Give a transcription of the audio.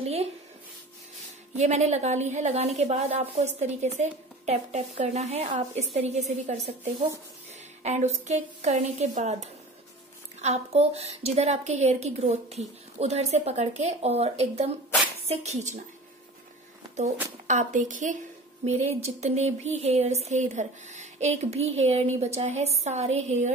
लिए ये मैंने लगा ली है। लगाने के बाद आपको इस तरीके से टैप टैप करना है, आप इस तरीके से भी कर सकते हो। एंड उसके करने के बाद आपको जिधर आपके हेयर की ग्रोथ थी उधर से पकड़ के और एकदम से खींचना है। तो आप देखिए मेरे जितने भी हेयर्स थे इधर एक भी हेयर नहीं बचा है, सारे हेयर।